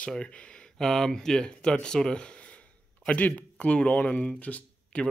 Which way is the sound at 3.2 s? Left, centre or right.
Left.